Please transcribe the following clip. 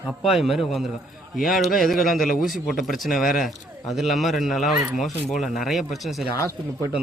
அப்பாவி மாதிரி உட்காந்துருக்கான். ஏன் அழுகுறா எதுக்கெல்லாம் தெரியல. ஊசி போட்ட பிரச்சனை வேறு, அது இல்லாமல் 2 நாளாக அவளுக்கு மோஷன் போகல, நிறைய பிரச்சனை. சரி ஹாஸ்பிட்டல் போயிட்டு.